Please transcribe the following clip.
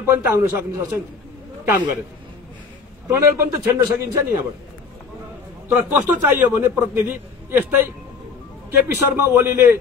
पनि त आउन सक्ने रहेछ नि काम गरेर, टनेल पनि त छेड्न सकिन्छ नि यहाँबाट। तर कस्तो चाहियो भने प्रतिनिधि यस्तै केपी शर्मा ओलीले।